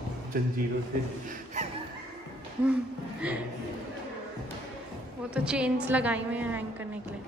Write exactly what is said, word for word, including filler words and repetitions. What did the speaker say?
जंजीरों से। वो तो चेन्स लगाई हुई हैं हैंग करने के लिए।